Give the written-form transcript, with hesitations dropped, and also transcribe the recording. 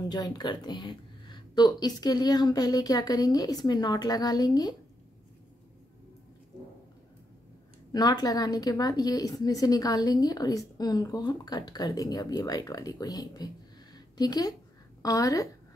Joint करते हैं। तो इसके लिए हम पहले क्या करेंगे, इसमें नॉट लगा लेंगे। नॉट लगाने के बाद ये इसमें से निकाल लेंगे और इस ऊन को हम कट कर देंगे। अब ये वाइट वाली को यहीं पे, ठीक है। और